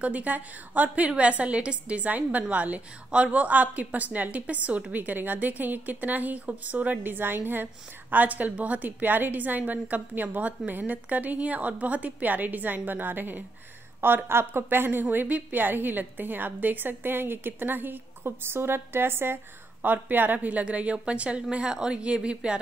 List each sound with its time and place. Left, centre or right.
0.0 s a woman's voice: right
20.3 s a woman's voice: right